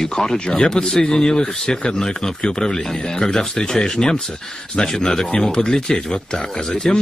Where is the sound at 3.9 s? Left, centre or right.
Centre.